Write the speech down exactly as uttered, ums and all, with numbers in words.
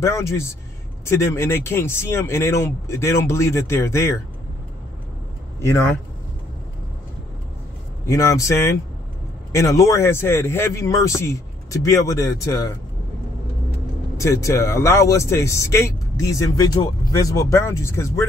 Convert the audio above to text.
Boundaries to them, and they can't see them, and they don't they don't believe that they're there. You know? You know what I'm saying? And the Lord has had heavy mercy to be able to to to, to allow us to escape these invisible, invisible boundaries, because we're